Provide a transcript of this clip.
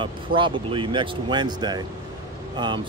Probably next Wednesday.